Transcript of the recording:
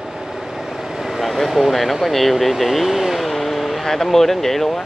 Là cái khu này nó có nhiều địa chỉ 280 đến vậy luôn á.